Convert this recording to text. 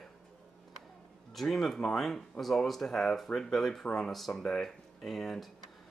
Dream of mine was always to have red belly piranhas someday, and